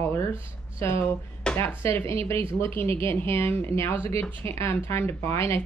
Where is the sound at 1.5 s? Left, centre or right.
Left.